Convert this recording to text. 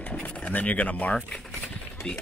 And then you're going to mark the